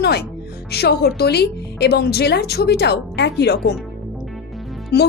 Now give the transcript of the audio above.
নয়, শহরতলি এবং জেলার ছবিটাও একই রকম।